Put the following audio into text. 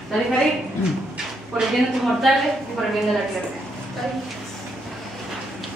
La dejaré por el bien de tus mortales y por el bien de la tierra.